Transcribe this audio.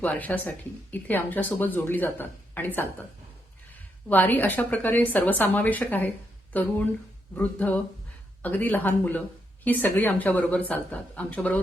वारशासाठी इथे आमच्यासोबत जोडली जातात आणि चालतात. वारी अशा प्रकारे सर्वसमावेशक आहे. तरुण, वृद्ध, अगदी लहान मुलं ही सगळी आमच्याबरोबर चालतात, आमच्याबरोबर.